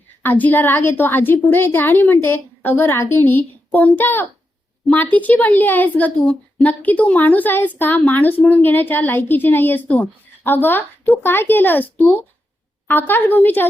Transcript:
आजीला राग येतो. आजी पुढे येते आणि म्हणते, अगं रागिणी, कोणत्या मातीची बनली आहेस ग तू? नक्की तू माणूस आहेस का? माणूस म्हणून घेण्याच्या लायकीची नाहीयेस तू. अगं तू काय केलंस? तू आकाशभूमीच्या